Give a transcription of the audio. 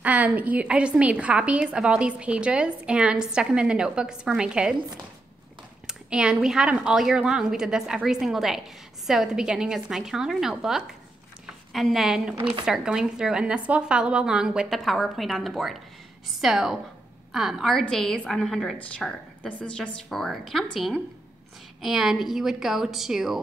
I just made copies of all these pages and stuck them in the notebooks for my kids. And we had them all year long. We did this every single day. So at the beginning is my calendar notebook. And then we start going through, and this will follow along with the PowerPoint on the board. So our days on the hundreds chart. This is just for counting. And you would go to